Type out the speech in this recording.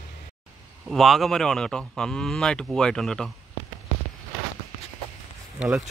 വാഗമരമാണ് കേട്ടോ, നന്നായിട്ട് പൂവായിട്ടുണ്ട് കേട്ടോ. നല്ല.